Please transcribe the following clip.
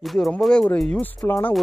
இது ரொம்பவே ஒரு யூஸ்ஃபுல்லான.